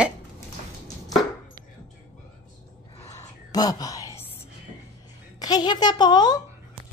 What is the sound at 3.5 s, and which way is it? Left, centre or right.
Whispering, centre.